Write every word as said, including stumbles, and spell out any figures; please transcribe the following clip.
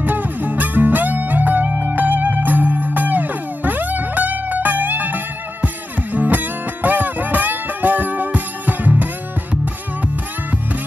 (no speech)